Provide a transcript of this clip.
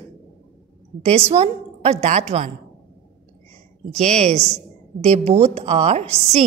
This one or that one? Yes, they both are same.